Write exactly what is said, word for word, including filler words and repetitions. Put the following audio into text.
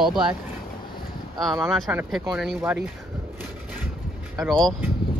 All black. Um, I'm not trying to pick on anybody at all.